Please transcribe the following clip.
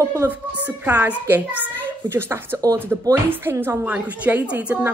Couple of surprise gifts. We just have to order the boys' things online because JD didn't have.